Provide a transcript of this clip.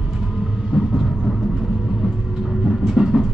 (no speech)